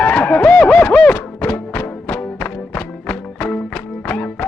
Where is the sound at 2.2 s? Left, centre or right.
Left.